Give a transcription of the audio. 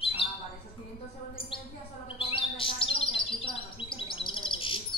Ah, vale, esos 500 euros de diferencia son lo que cobra el becario que ha escrito la noticia, que también merece vivir.